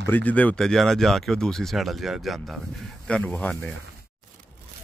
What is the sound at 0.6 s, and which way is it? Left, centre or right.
Speech, centre.